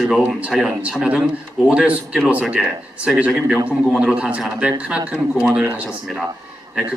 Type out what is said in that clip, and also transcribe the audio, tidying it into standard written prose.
즐거움, 자연, 참여 등 5대 숲길로 설계, 세계적인 명품 공원으로 탄생하는 데 크나큰 공헌을 하셨습니다.